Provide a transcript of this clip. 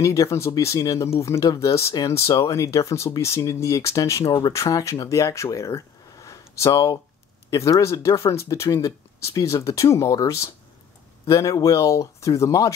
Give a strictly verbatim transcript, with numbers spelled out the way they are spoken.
Any difference will be seen in the movement of this, and so any difference will be seen in the extension or retraction of the actuator. So if there is a difference between the speeds of the two motors, then it will, through the modulator,